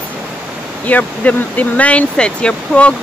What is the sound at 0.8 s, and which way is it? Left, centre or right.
Speech, centre.